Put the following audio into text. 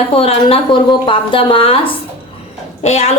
দেখো রান্না করব পাবদা মাছ। এই আলু।